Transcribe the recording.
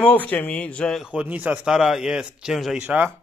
Mówcie mi, że chłodnica stara jest ciężejsza.